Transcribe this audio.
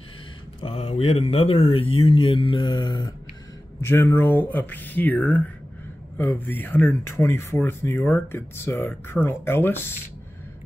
We had another Union general up here of the 124th New York. It's Colonel Ellis.